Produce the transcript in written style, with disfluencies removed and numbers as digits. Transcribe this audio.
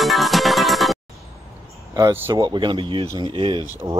So what we're going to be using is